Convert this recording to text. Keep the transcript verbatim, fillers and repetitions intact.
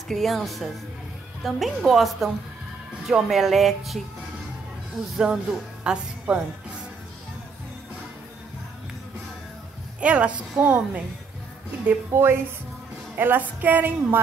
Crianças também gostam de omelete usando as pancs. Elas comem e depois elas querem mais.